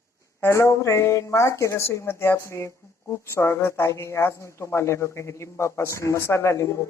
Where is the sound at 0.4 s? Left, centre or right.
Left.